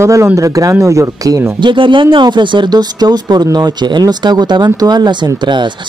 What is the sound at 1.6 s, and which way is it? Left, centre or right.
Speech, right.